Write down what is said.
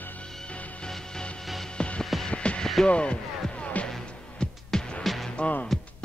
Yo.